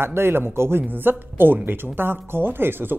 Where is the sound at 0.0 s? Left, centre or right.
Right.